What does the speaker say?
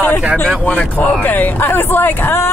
I meant 1 o'clock. Okay. I was like,